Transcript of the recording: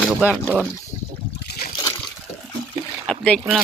Lugar doon. Update ko lang.